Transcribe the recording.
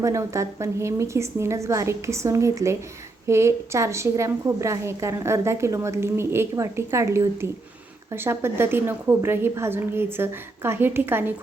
बनवतात, पण हे मी खिसणीनंच बारीक खिसून घेतले. हे 400 ग्रॅम खोबरं आहे, कारण अर्धा किलोमधली मी एक वाटी काढली होती. अशा पद्धतीनं खोबरंही भाजून घ्यायचं. काही ठिकाणी.